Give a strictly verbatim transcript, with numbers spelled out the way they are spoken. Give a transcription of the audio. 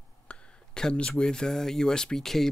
Comes with a U S B cable.